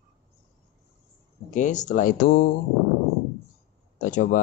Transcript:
Oke, setelah itu kita coba.